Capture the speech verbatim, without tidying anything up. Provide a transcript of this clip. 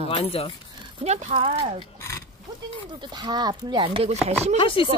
완전. 그냥 다 호띠님들도 다 분리 안 되고 잘 심으실 할 수 있을.